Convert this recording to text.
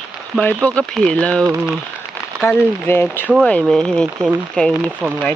Hmai pawh ka phih lo kal ve thuai mai hei tin ka uniform ngai.